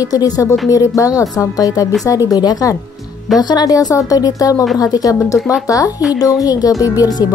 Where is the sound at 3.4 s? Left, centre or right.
Left.